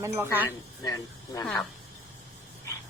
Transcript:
แม่นบ่คะ แม่นแม่นแม่นครับ